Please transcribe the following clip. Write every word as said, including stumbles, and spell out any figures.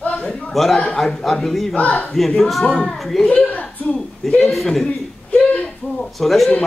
But I, I, I believe in the invincible creator, the infinite. So that's where my